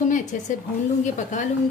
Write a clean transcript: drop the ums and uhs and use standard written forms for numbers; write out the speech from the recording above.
तो मैं अच्छे से भून लूँगी, पका लूँगी।